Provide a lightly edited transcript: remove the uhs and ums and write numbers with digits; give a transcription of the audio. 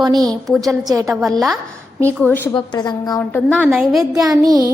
పూజలు చేయటం వల్ల మీకు శుభప్రదంగా ఉంటుంది. ఆ నైవేద్యాన్ని